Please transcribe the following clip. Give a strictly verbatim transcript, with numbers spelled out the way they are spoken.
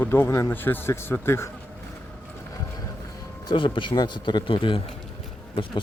Побудований на честь всіх святих. Це вже починається територія безпосередньо.